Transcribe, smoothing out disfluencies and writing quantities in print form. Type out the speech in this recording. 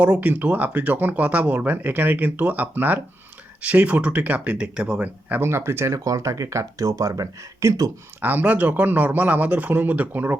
পরও কিন্তু আপনি যখন কথা বলবেন, এখানে কিন্তু আপনার সেই ফটোটিকে আপনি দেখতে পাবেন এবং আপনি চাইলে কলটাকে কাটতেও পারবেন। কিন্তু আমরা যখন নর্মাল আমাদের ফোনের মধ্যে কোনো রকম